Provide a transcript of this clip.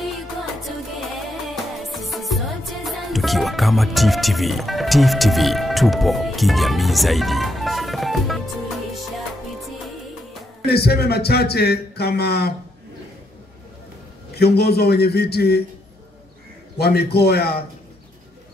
Tukiwa kama Tifu TV. Tifu TV tupo kijamii zaidi. Niseme machache kama kiongozi wa wenye viti wa mikoa.